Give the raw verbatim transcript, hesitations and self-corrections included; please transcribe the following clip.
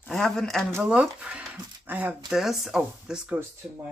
I have an envelope. I have this. Oh, this goes to my